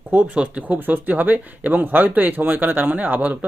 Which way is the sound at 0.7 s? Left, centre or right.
Right.